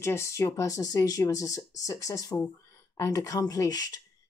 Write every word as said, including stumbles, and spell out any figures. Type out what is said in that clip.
Suggests your person sees you as a successful and accomplished